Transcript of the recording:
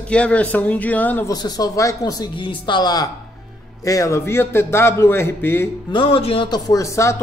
Aqui é a versão indiana, você só vai conseguir instalar ela via TWRP. Não adianta forçar.